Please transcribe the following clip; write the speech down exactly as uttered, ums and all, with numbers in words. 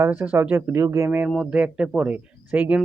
ভারতের সবচেয়ে প্রিয় গেমের মধ্যে একটা পড়ে। সেই গেম।